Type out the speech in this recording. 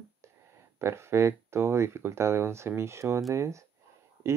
Perfecto, dificultad de 11 millones. Y